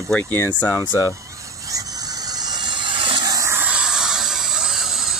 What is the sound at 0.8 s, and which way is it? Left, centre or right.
Speech, left.